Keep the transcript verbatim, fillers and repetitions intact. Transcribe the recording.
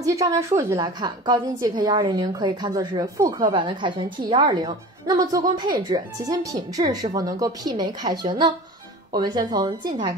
其账面数据来看，高金 G K 一二零零可以看作是复刻版的凯旋 T 一二零。那么做工配置、旗舰品质是否能够媲美凯旋呢？我们先从静态。